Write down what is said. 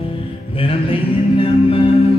But I'm laying out my